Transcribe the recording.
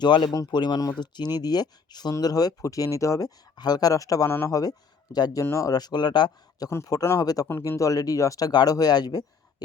জল এবং পরিমাণ মতো চিনি দিয়ে সুন্দরভাবে ফুটিয়ে নিতে হবে। হালকা রসটা বানানো হবে, যার জন্য রসগোল্লাটা যখন ফোটানো হবে তখন কিন্তু অলরেডি রসটা গাঢ় হয়ে আসবে।